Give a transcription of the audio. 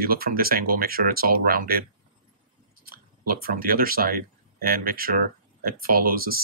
You look from this angle, make sure it's all rounded. Look from the other side and make sure it follows the